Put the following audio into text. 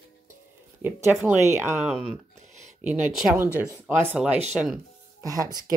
Yep, definitely, you know, challenges, isolation, perhaps.